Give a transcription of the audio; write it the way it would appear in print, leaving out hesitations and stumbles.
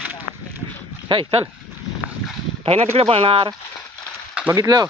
हे चल, थैना तिकडे पळणार. बघितलं?